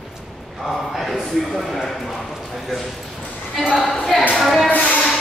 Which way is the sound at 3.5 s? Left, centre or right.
Centre.